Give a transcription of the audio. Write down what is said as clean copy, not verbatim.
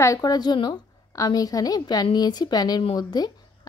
Fry করার জন্য আমি এখানে প্যান নিয়েছি। প্যানের মধ্যে